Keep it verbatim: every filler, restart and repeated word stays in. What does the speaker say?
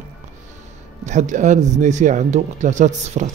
لحد الآن الزنيتي عنده ثلاثة صفرات.